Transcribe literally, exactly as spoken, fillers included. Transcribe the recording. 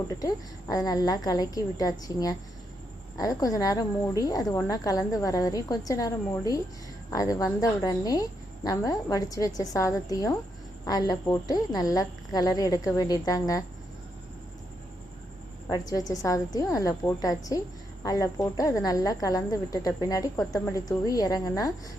போட்டுட்டு அதை நல்லா கலக்கி விட்டாச்சுங்க. அதை கொஞ்ச நேரம் மூடி அது ஒன்றா கலந்து வர வரையும் கொஞ்ச நேரம் மூடி அது வந்த உடனே நம்ம வடித்து வச்ச சாதத்தையும் அதில் போட்டு நல்லா கிளறி எடுக்க வேண்டியதுதாங்க. வடித்து வச்ச சாதத்தையும் அதில் போட்டாச்சு. அதில் போட்டு அதை நல்லா கலந்து விட்டுட்ட பின்னாடி கொத்தமல்லி தூவி இறங்குனா.